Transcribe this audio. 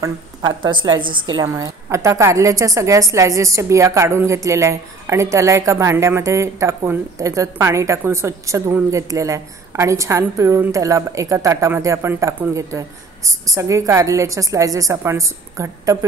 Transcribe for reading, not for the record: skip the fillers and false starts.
आपण पातळ स्लायसेस केल्यामुळे. आता कारल्याच्या सगळ्या स्लायसेसच्या बिया काढून घेतलेल्या आहे आणि त्याला एका भांड्यामध्ये टाकून त्याच्यात पाणी टाकून स्वच्छ धुवून घेतलेलं आहे आणि छान पिळून त्याला एका ताटामध्ये आपण टाकून घेतोय. सगळी कारल्याच्या स्लायसेस आपण घट्ट.